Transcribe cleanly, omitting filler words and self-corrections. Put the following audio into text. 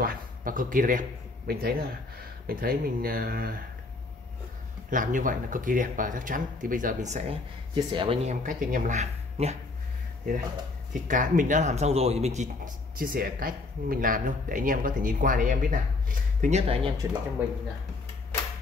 Toàn và cực kỳ đẹp. Mình thấy mình làm như vậy là cực kỳ đẹp và chắc chắn. Thì bây giờ mình sẽ chia sẻ với anh em cách anh em làm nhé. Thì đây, thì cái mình đã làm xong rồi thì mình chỉ chia sẻ cách mình làm thôi để anh em có thể nhìn qua để anh em biết nào. Thứ nhất là anh em chuẩn bị cho mình là.